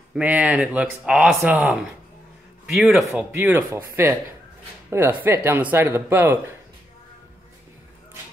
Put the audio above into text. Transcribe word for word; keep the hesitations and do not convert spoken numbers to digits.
Man, it looks awesome. Beautiful, beautiful fit. Look at the fit down the side of the boat.